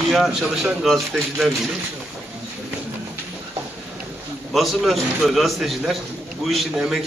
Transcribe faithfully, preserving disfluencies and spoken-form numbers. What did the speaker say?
Dünya Çalışan Gazeteciler Günü. Basın mensupları, gazeteciler bu işin emek